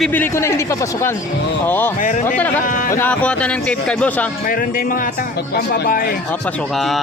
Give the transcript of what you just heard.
Bibili ko na hindi papasukan. Oo. Oo Mayroon din talaga. O nakakuha tayo ng tape kay boss ha. Mayroon din mga pambabae. Ah, pasukan.